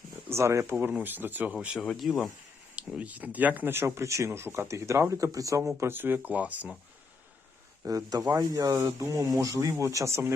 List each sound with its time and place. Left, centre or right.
0.3 s speech: right
1.0 s speech: right
2.0 s speech: centre
2.8 s speech: centre
3.1 s speech: right
3.8 s speech: right
4.7 s speech: right
5.9 s speech: right
7.9 s speech: right
8.8 s speech: right
9.7 s speech: right